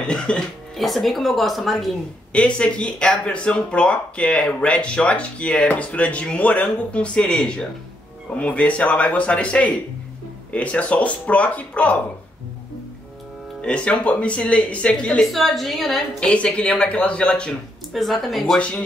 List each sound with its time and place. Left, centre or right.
0.0 s speech: centre
0.7 s a woman's voice: centre
2.3 s speech: centre
13.6 s speech: centre
15.3 s a woman's voice: centre
16.2 s speech: centre
17.9 s a woman's voice: centre